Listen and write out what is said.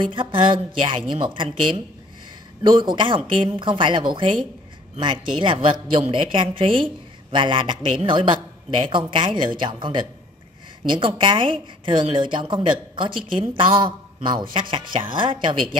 Thấp hơn, dài như một thanh kiếm. Đuôi của cá hồng kim không phải là vũ khí, mà chỉ là vật dùng để trang trí và là đặc điểm nổi bật để con cái lựa chọn con đực. Những con cái thường lựa chọn con đực có chiếc kiếm to, màu sắc sặc sỡ cho việc.